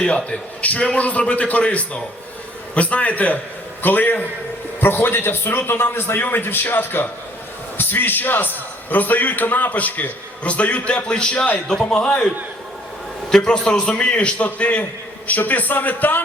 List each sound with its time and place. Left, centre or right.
0.3 s a man's voice: left
13.3 s a man's voice: centre; by 16.2 s left